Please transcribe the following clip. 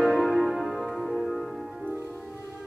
(no speech)